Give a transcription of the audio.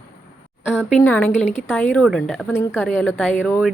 പിന്നാണെങ്കിൽ എനിക്ക് തൈറോയിഡ് ഉണ്ട്. അപ്പോൾ നിങ്ങൾക്കറിയാലോ, തൈറോയിഡ്.